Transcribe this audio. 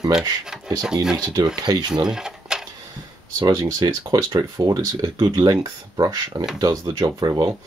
Mesh is something you need to do occasionally. So as you can see, it's quite straightforward. It's a good length brush and it does the job very well.